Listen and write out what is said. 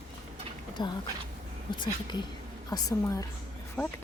Так, оце такий АСМР ефект.